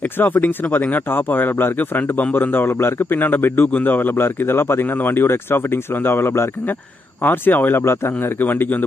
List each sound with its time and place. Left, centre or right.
0.2 s a man's voice: left